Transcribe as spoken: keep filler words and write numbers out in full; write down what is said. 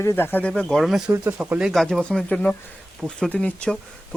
দেখা দেবে। গরমের শুরুতে সকলেই গাছ বসানোর জন্য প্রস্তুতি নিচ্ছ। তো।